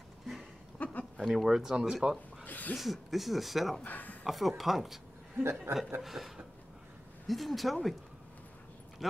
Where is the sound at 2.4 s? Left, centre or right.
Left.